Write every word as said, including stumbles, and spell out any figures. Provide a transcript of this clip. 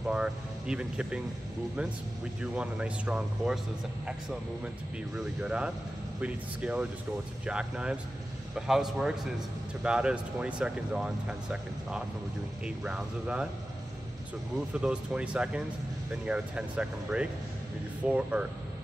Bar, even kipping movements. We do want a nice strong core, so it's an excellent movement to be really good at. If we need to scale it, just go to jackknives. But how this works is Tabata is twenty seconds on, ten seconds off, and we're doing eight rounds of that. So move for those twenty seconds, then you got a ten second break. You do four or